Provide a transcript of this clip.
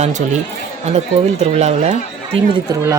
சொல்லி. அந்த கோவில் திருவிழாவில் தீமிதி திருவிழா.